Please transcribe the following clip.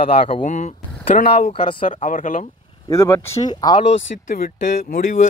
தாகவும் திருநாவுக்கரசர் அவர்களும் இது பற்றி ஆலோசித்துவிட்டு முடிவு